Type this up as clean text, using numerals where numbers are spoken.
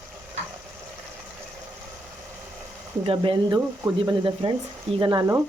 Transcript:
ಈಗ ಬೆಂದು ಕುದಿ ಬಂದಿದೆ ಫ್ರೆಂಡ್ಸ್. ಈಗ ನಾನು.